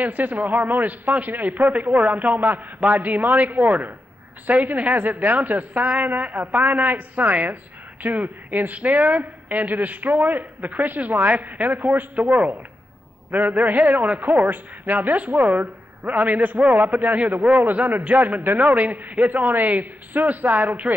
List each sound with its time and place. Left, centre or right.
0.0 s a man's voice: right